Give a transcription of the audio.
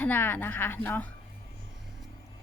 นานะคะเนาะ